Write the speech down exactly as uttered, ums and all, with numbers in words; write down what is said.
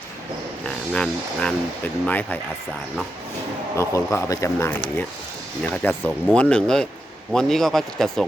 อ่างานงานเป็นไม้ไผ่อัดสารเนาะ บางคนก็เอาไปจำหน่ายอย่างเงี้ยเนี่ยเขาจะส่งม้วนหนึ่งก็ม้วนนี้ก็ก็จะส่ง